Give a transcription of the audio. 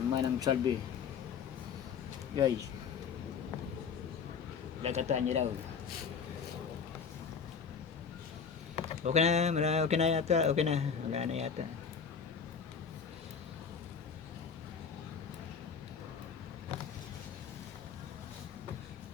Manang Salve. Guys. Lagatan niyo daw. Okay na, okay na yata, okay na. Wala na yata.